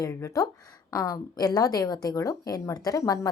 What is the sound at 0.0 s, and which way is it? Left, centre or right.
A woman's voice, left.